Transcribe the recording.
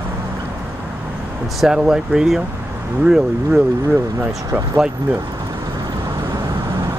And satellite radio. Really, really, really nice truck, like new.